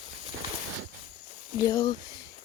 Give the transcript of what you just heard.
เดี๋ยว